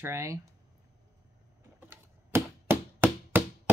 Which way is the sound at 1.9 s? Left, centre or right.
Centre.